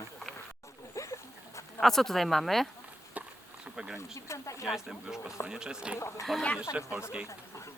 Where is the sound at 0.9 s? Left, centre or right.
Left.